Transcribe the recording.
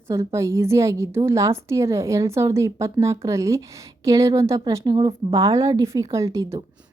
ಸ್ವಲ್ಪ ಈಸಿಯಾಗಿದ್ದು, last year 2024ರಲ್ಲಿ ಕೇಳಿರುವಂಥ ಪ್ರಶ್ನೆಗಳು ಭಾಳ ಡಿಫಿಕಲ್ಟ್ ಇದ್ದು.